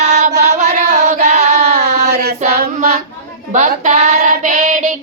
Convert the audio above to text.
ಭವರೋಗ ಹರಿಸಮ್ಮ, ಭಕ್ತರ ಬೇಡಿಕೆ.